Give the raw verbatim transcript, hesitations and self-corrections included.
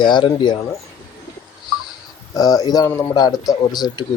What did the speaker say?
ഗ്യാരണ്ടിയാണ്. ഇതാണ് നമ്മുടെ അടുത്ത ഒരു സെറ്റ്.